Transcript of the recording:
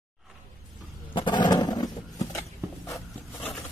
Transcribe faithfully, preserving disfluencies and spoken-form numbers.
(no speech)